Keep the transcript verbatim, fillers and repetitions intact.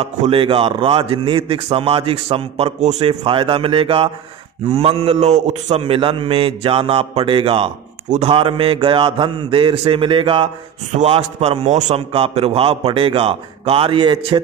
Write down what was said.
खुलेगा। राजनीतिक सामाजिक संपर्कों से फायदा मिलेगा। मंगलो उत्सव मिलन में जाना पड़ेगा। उधार में गया धन देर से मिलेगा। स्वास्थ्य पर मौसम का प्रभाव पड़ेगा। कार्य क्षेत्र।